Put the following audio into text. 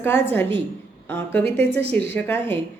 सकाळ झाली. कवितेचं शीर्षक आहे.